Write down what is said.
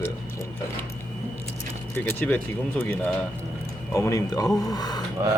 소금장. 그러니까 집에 귀금속이나 어머님들 어우.